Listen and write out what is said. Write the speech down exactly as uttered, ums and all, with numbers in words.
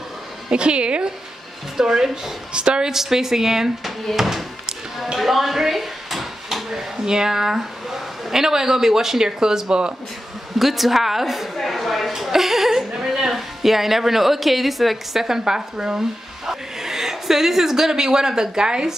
Okay. Storage. Storage space again. Yeah. Laundry. Yeah. Ain't nobody gonna be washing their clothes, but good to have. You never know. Yeah, I never know. Okay, this is like second bathroom. So this is gonna be one of the guys'